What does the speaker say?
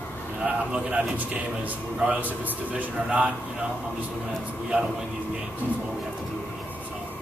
I'm looking at each game as, regardless if it's division or not, I'm just looking at it as we got to win these games. That's what we have to do. So.